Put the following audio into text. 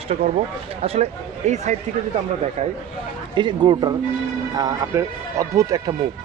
চেষ্টা করব। আসলে এই সাইড থেকে যদি আমরা দেখাই, এই যে গরুটার আপনার অদ্ভুত একটা মুখ।